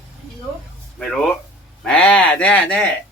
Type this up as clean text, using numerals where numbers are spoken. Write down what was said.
ไม่รู้ ไม่รู้แม่แน่แน่